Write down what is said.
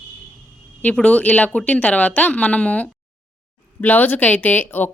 ఇప్పుడు ఇలా కుట్టిన తర్వాత మనము బ్లౌజ్కి అయితే.